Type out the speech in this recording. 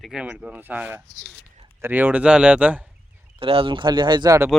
ते कमेंट करून सांगा. तर एवढं झालं आता. तर अजून खाली आहे झाडं.